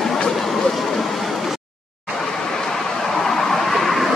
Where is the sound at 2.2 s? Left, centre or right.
Centre.